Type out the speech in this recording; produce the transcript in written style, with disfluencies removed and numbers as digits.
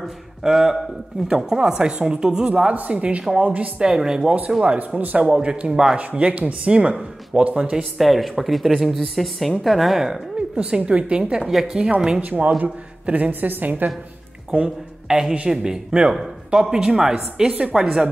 Então, como ela sai som de todos os lados, você entende que é um áudio estéreo, né? Igual aos celulares. Quando sai o áudio aqui embaixo e aqui em cima, o alto-falante é estéreo, tipo aquele 360, né? Meio que um 180, e aqui realmente um áudio 360 com RGB. Meu, top demais. Esse equalizador